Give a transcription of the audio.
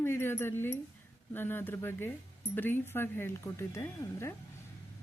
ವಿಡಿಯೋದಲ್ಲಿ ನಾನು ಅದ್ರ ಬಗ್ಗೆ ಬ್ರೀಫಾಗಿ ಹೇಳ್ಕೊಟ್ಟಿದ್ದೆ. ಅಂದರೆ.